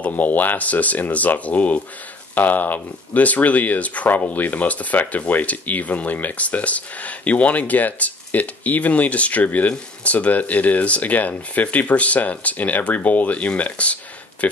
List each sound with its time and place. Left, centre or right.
0.0 s speech: left